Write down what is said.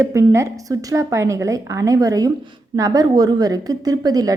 பின்னர் சுற்றுலா பயணிகளை அனைவரையும் நபர் ஒருவருக்கு திருப்பதி.